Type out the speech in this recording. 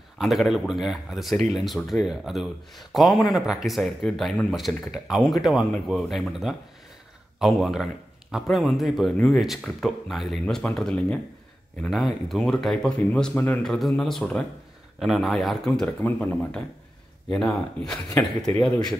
அந்த கடையில் கொடுங்க, அது சரியில்லைன்னு சொல்லிட்டு அது காமனான ப்ராக்டிஸ் ஆகிருக்கு டைமண்ட் மர்ச்சன்ட் கிட்ட. அவங்ககிட்ட வாங்கின டைமண்டு தான் அவங்க வாங்குறாங்க. அப்புறம் வந்து இப்போ new age crypto, நான் இதில் இன்வெஸ்ட் பண்ணுறது இல்லைங்க. என்னென்னா இதுவும் ஒரு டைப் ஆஃப் இன்வெஸ்ட்மெண்ட்ன்றதுனால சொல்கிறேன். ஏன்னா நான் யாருக்கும் இதை ரெக்கமெண்ட் பண்ண மாட்டேன். ஏன்னா எனக்கு தெரியாத விஷயத்தை.